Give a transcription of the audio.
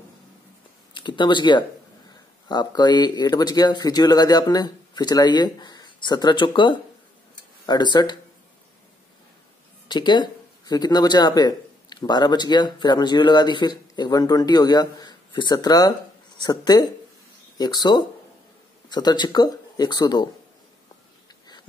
कितना बच गया आपका, ये 8 बच गया। फिर जीरो लगा दिया आपने, फिर चलाइए 17 चौका 68, ठीक है। फिर कितना बचा यहाँ पे, 12 बच गया, फिर आपने जीरो लगा दी, फिर एक 120 हो गया, फिर 17 सत्ते 100, 17 छिक्का 102।